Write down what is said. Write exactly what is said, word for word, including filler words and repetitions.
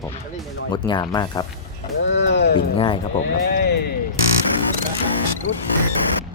ผม งดงามมากครับ บินง่ายครับผม